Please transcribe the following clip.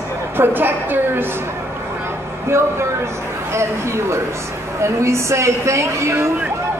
Protectors, builders, and healers. And we say thank you.